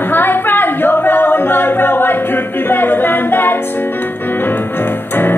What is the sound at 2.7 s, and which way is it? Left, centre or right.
A capella, left.